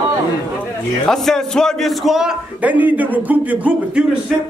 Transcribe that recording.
Yeah. I said swerve your squad, they need to regroup your group. If you the shit,